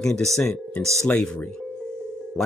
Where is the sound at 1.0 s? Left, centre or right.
Centre.